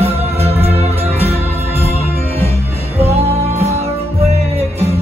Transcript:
Far away.